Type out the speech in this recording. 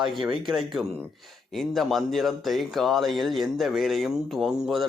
ஆகியவை கிடைக்கும். இந்த மந்திரத்தை காலையில் எந்த வேலையும் துவங்குவதற்கு.